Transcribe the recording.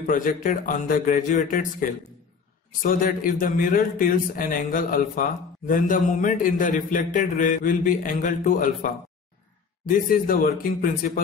Projected on the graduated scale, so that if the mirror tilts an angle alpha, then the movement in the reflected ray will be angle 2 alpha. This is the working principle.